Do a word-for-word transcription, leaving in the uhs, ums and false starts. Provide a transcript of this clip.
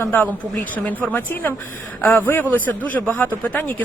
Скандалом публічним інформаційним е, виявилося дуже багато питань, які